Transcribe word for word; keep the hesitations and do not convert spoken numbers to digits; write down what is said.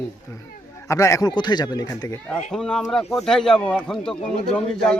আপনারা এখন কোথায় যাবেন এখান থেকে? এখন আমরা কোথায় যাব? এখন তো কোনো জমি জায়গা।